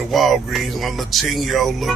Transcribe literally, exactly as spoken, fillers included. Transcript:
Walgreens, my little ten-year-old little